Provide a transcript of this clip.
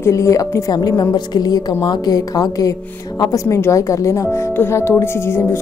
के लिए, अपनी फैमिली मेम्बर्स के लिए कमा के खा के आपस में इंजॉय कर लेना, तो शायद थोड़ी सी चीज़ें भी।